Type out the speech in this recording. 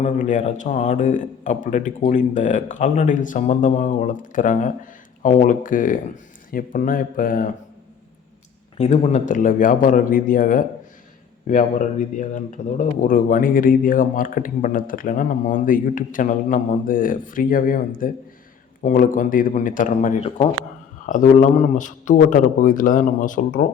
யாராச்சும் ஆடு அப்படி இல்லாட்டி கோழி இந்த கால்நடைகள் சம்மந்தமாக வளர்க்குறாங்க. அவங்களுக்கு எப்படின்னா இப்போ இது பண்ண தெரில, வியாபார ரீதியாகன்றதோட ஒரு வணிக ரீதியாக மார்க்கெட்டிங் பண்ண தெரிலனா நம்ம வந்து யூடியூப் சேனல் நம்ம வந்து ஃப்ரீயாகவே வந்து உங்களுக்கு வந்து இது பண்ணி தர்ற மாதிரி இருக்கும். அதுவும் இல்லாமல் நம்ம சுற்று வட்டார பகுதியில் தான் நம்ம சொல்கிறோம்.